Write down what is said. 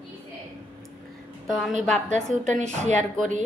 তো আমি ভাবতাছি ওটা নিয়ে শেয়ার করি।